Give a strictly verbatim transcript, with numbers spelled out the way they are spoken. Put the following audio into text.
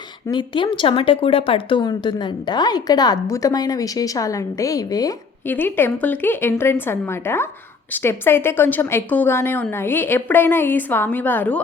నిత్యం చెమట కూడా పడుతూ ఉంటుందంట. ఇక్కడ అద్భుతమైన విశేషాలంటే ఇవే. ఇది టెంపుల్కి ఎంట్రన్స్ అన్నమాట. స్టెప్స్ అయితే కొంచెం ఎక్కువగానే ఉన్నాయి. ఎప్పుడైనా ఈ స్వామివారు.